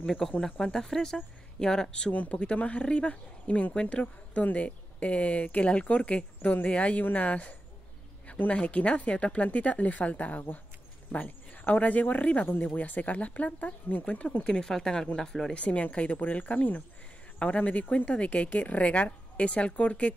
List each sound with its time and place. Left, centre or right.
0.0 s speech: centre
2.0 s speech: left
8.5 s speech: left
14.4 s speech: centre
15.5 s speech: left